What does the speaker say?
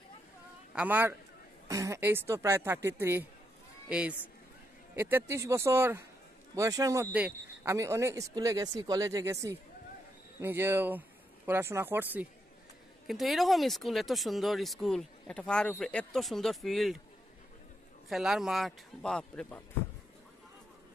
আমার এইজ তো প্রায় 33 এইজ। এই 33 বছর বয়সের মধ্যে আমি অনেক স্কুলে গেছি, কলেজে গেছি, নিজেও পড়াশোনা করছি, কিন্তু এইরকম স্কুল, এত সুন্দর স্কুল, একটা পাহাড়ের উপরে এত সুন্দর ফিল্ড, খেলার মাঠ, বাপ রে বাপ।